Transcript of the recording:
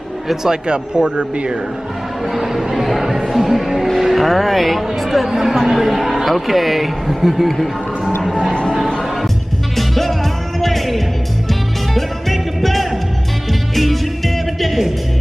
It's like a porter beer. All right. Looks good and I'm hungry. Okay. The hard way, but I'll make it better each and every day.